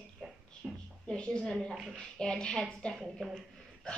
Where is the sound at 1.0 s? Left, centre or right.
Centre.